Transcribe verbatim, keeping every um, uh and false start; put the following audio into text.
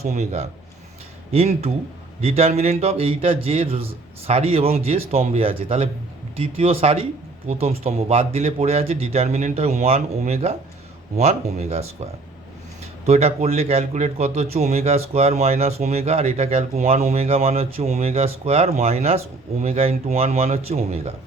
Omega into determinant of এইটা যে সারি এবং যে স্তম্ভে আছে। তাহলে তৃতীয় সারি, প্রথম স্তম্ভ বাদ দিলে পড়ে আছে determinant of one omega one omega square। তো এটা করলে ক্যালকুলেট কত হচ্ছে? Omega square minus omega. আর এটা ক্যালকু ওয়ান ওমেগা মানে হচ্ছে omega square minus omega into one মানে হচ্ছে ওমেগা।